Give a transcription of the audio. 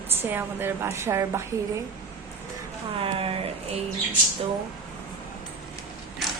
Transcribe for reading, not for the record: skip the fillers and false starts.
হচ্ছে আমাদের বাসার বাহিরে। আর এই তো।